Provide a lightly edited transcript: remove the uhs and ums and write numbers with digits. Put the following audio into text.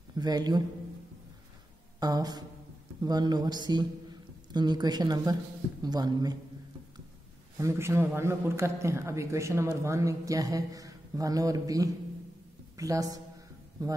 Value of 1 over c in equation number 1 में हम equation number 1 में पुट करते हैं। अब इक्वेशन नंबर 1 में क्या है, 1 over b plus 1।